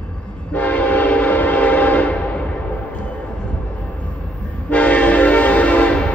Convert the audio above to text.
(no speech)